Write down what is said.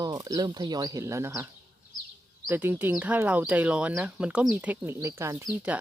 เริ่มทยอยเห็นแล้วนะคะ แต่จริงๆ ถ้าเราใจร้อนนะ มันก็มีเทคนิคในการที่จะ